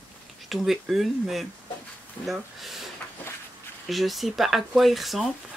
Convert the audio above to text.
J'ai tombé une, mais là, je sais pas à quoi il ressemble.